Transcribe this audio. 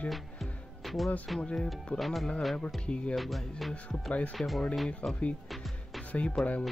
थोड़ा सा मुझे पुराना लग रहा है, पर ठीक है अब भाई, इसको प्राइस के अकॉर्डिंग ये काफ़ी सही पड़ा है मुझे।